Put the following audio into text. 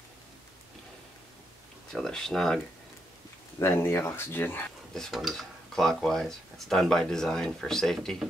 Till they're snug. Then the oxygen. This one's clockwise. It's done by design for safety.